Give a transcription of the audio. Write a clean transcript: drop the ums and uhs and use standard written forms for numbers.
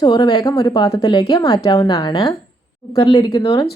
ചോറ് വേഗം ഒരു പാത്രത്തിലേക്ക് മാറ്റാവുന്നതാണ്. കുക്കറിലിരിക്കുന്നതോറും.